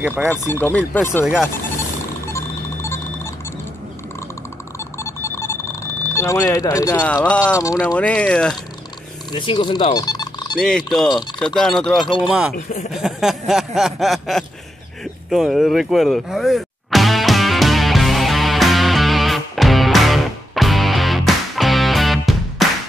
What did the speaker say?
Que pagar 5.000 pesos de gas. Una moneda ahí está. Ahí está, vamos, una moneda. De 5 centavos. Listo, ya está, no trabajamos más. Todo el recuerdo. A ver.